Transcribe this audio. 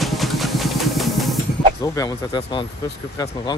So, wir haben uns jetzt erstmal einen frisch gepressten Orangen.